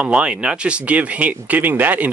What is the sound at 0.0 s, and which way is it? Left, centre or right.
Speech, centre.